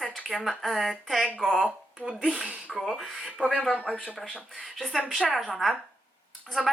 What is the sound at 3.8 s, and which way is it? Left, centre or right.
Speech, centre.